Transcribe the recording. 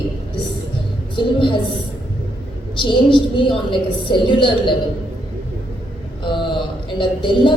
This film has changed me on like a cellular level, and ಅದೆಲ್ಲ.